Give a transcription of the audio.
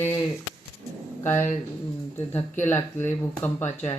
काय ते धक्के लागले भूकंपाचे.